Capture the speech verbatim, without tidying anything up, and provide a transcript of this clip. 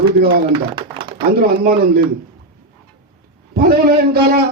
అభివృద్ధి కావాలంట, అందులో అనుమానం లేదు. పదవుల వెనకాల.